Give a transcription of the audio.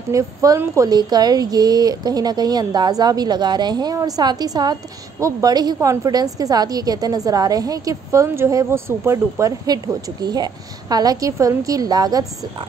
अपनी फिल्म को लेकर ये कहीं ना कहीं अंदाज़ा भी लगा रहे हैं और साथ ही साथ वो बड़े ही कॉन्फिडेंस के साथ ये कहते नज़र आ रहे हैं कि फिल्म जो है वो super duper hit हो चुकी है। हालांकि फिल्म की लागत